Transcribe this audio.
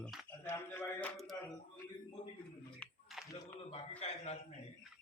आता आमच्या बाईला पण त्रास होतो, मोती बिंदू. तिला बोललो, बाकी काय त्रास नाही.